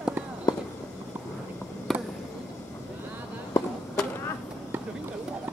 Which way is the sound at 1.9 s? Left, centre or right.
Centre.